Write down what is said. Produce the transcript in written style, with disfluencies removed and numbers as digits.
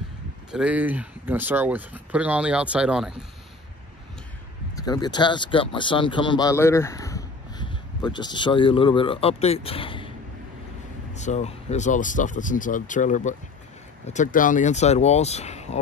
Today, I'm gonna start with putting on the outside awning. It's gonna be a task. Got my son coming by later, but just to show you a little bit of update. So here's all the stuff that's inside the trailer, but I took down the inside walls.